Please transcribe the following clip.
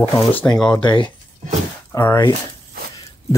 Working on this thing all day. All right.